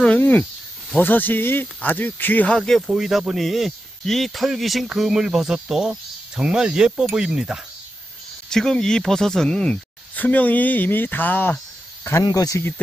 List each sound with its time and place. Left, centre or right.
0.0 s speech: centre
2.9 s speech: centre
8.5 s speech: centre
10.1 s speech: left
12.2 s speech: left